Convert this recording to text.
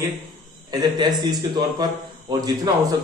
As a test series के तौर पर, और जितना हो सकता।